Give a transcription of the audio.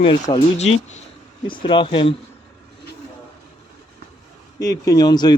Śmierca ludzi i strachem. I pieniądze.